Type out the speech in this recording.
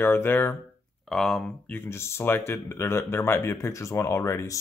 Are there. You can just select it. There might be a pictures one already.